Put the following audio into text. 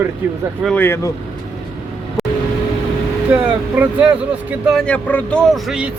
Обертів за хвилину. Так, процес розкидання продовжується.